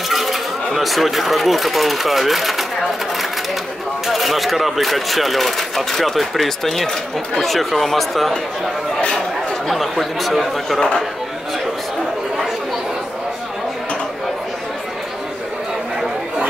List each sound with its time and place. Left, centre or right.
0.1 s a sound: centre
0.7 s speech: centre
4.1 s speech: centre
9.7 s speech: centre